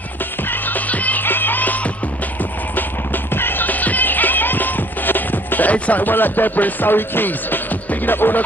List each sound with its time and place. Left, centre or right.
0.5 s music: left
1.2 s music: left
3.3 s music: left